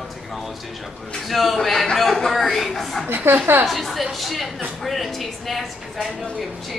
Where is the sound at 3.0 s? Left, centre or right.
Right.